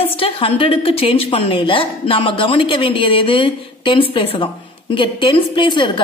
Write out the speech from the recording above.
Next 100க்கு change பண்ணையில நாம கவனிக்க வேண்டியது எது? டென்ஸ் பிளேஸ் தான். இங்க டென்ஸ் பிளேஸ்ல இருக்க.